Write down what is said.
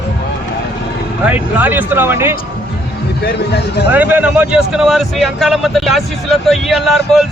Right, lorry ఇస్తున్నామండి. మొదటి పేరు నమోదు చేసుకున్న వారు శ్రీ అంకాలమ్మ తల్లి ఆశీస్సులతో ఈఎల్ఆర్ బోల్స్.